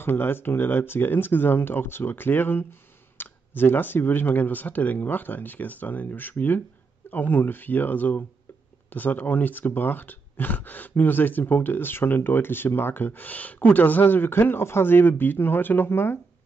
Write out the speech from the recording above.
Leistung der Leipziger insgesamt auch zu erklären. Selassie würde ich mal gerne, was hat der denn gemacht eigentlich gestern in dem Spiel? Auch nur eine 4, also das hat auch nichts gebracht. Minus 16 Punkte ist schon eine deutliche Marke. Gut, also das heißt, wir können auf Hasebe bieten heute nochmal.